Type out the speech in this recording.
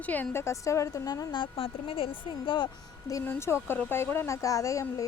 ఎంత కష్టపడుతున్నానో నాకు మాత్రమే తెలుసు. ఇంకా దీని నుంచి ఒక్క రూపాయి కూడా నాకు ఆదాయం లేదు.